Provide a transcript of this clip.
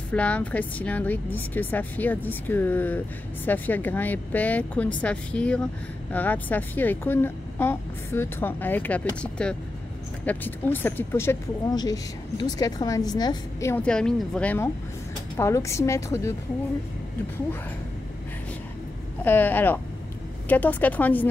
Flamme, fraise cylindrique, disque saphir grain épais, cône saphir, râpe saphir et cône en feutre avec la petite housse, la petite pochette pour ranger. 12,99 €. Et on termine vraiment par l'oxymètre de pouls. Alors, 14,99.